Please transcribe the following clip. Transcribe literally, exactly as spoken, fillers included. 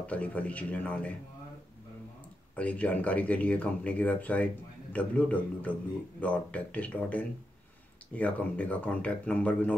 तली फली चीज़ें ना लें। अधिक जानकारी के लिए कंपनी की website W W W dot Tactis dot in या कंपनी का कॉन्टैक्ट नंबर भी नोट।